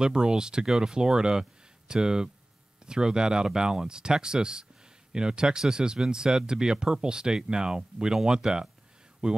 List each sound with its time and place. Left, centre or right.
0.0 s speech: centre